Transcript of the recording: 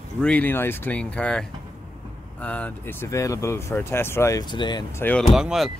Really nice clean car, and it's available for a test drive today in Toyota Long Mile.